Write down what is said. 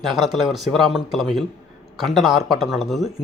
நகர தலைவர் சிவராமன் தலைமையில் கண்டன ஆர்ப்பாட்டம் நடந்தது.